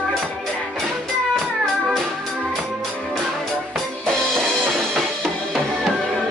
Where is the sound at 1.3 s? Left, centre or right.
Centre.